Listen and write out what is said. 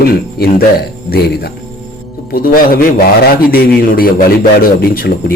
இந்த தேவி தான். பொதுவாகவே வாராகி தேவியினுடைய வழிபாடு அப்படின்னு சொல்லக்கூடிய